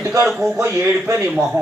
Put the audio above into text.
ఇంటికాడ కూకో ఏడిపే నీ మొహం.